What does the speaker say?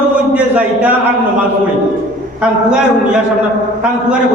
মধ্যে যাইতা আর নমাজ পড়িতা। তান ফুয়ায় হুনিয়া সামনে, তান ফুয়ারে।